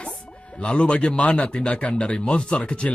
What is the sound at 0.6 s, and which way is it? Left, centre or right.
A woman's voice, left.